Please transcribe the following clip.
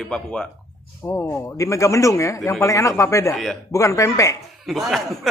Papua. Oh, di Megamendung ya? Di yang paling enak papeda? Iya. Bukan pempek? Bukan.